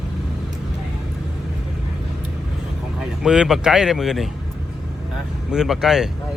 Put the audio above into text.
ของใครเนี่ย มือบักไก่ได้มือนี่ ฮะ มือบักไก่ ใคร